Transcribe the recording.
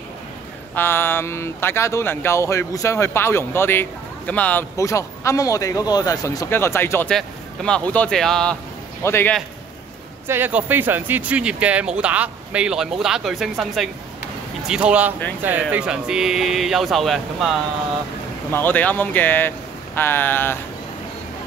大家都能夠去互相去包容多啲。咁啊，冇錯，啱啱我哋嗰個就係純屬一個製作啫。咁啊，好多謝啊，我哋嘅即係一個非常之專業嘅武打未來武打巨星新星葉子濤啦，即係非常之優秀嘅。咁啊，同埋我哋啱啱嘅。